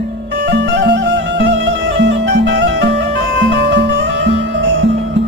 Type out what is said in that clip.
(no speech)